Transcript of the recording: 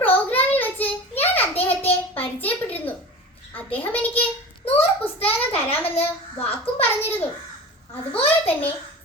പ്രോഗ്രാമിൽ വെച്ച് ഞാൻ അദ്ദേഹത്തെ പരിചയപ്പെട്ടിരുന്നു. അദ്ദേഹം എനിക്ക് 100 പുസ്തകങ്ങൾ തരാമെന്ന് വാക്കും പറഞ്ഞിരുന്നു. അതുപോലെ തന്നെ.